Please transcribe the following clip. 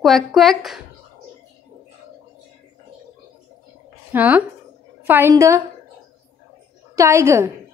Quack quack. हाँ, find the tiger.